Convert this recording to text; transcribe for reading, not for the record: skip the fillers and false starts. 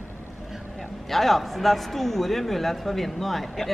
Ja, så det er store muligheter for å vinne noe her.